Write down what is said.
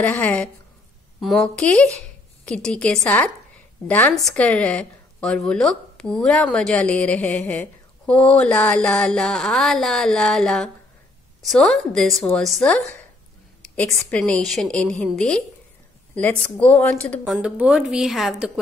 रहा है। मौकी किटी के साथ डांस कर रहे हैं और वो लोग पूरा मजा ले रहे हैं। हो ला ला ला आ ला ला ला। So this was the explanation in Hindi. Let's go on to the board. We have the